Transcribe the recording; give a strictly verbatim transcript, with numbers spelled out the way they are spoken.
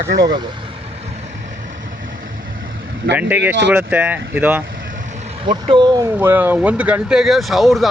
ತಗೊಂಡು ಹೋಗೋದು. ಗಂಟೆಗೆ ಎಷ್ಟು ಬೀಳುತ್ತೆ ಇದು? ಒಟ್ಟು ವ- ಒಂದು ಗಂಟೆಗೆ ಸಾವಿರದ.